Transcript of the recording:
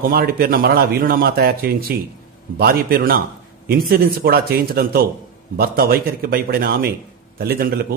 కుమారుడి పేరున మరలా వీలునామా తయారు చేయించి భార్య పేరున ఇన్సూరెన్స్ కూడా చేయించడంతో భర్త వైఖరికి భయపడిన ఆమె తల్లిదండ్రులకు.